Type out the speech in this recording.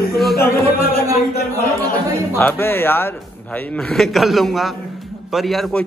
अबे यार भाई मैं कर लूंगा, पर यार कोई।